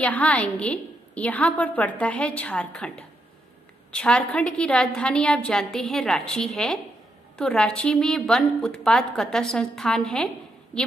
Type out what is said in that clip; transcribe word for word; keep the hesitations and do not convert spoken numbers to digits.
यहाँ आएंगे, यहाँ पर पड़ता है झारखंड। झारखंड की राजधानी आप जानते हैं रांची है। तो रांची में वन उत्पादकता संस्थान है। ये।